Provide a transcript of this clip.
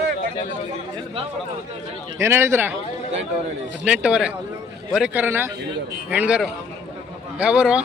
ಏನು ಹೇಳಿದ್ರ? 18.5. ವರಿಕರನ ಹೆಣ್ಗರು. ಯಾವೂರು?